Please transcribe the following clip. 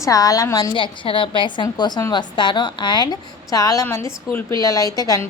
చాలా మంది అక్షరాభ్యాసం కోసం వస్తారు. అండ్ చాలా మంది స్కూల్ పిల్లలు అయితే.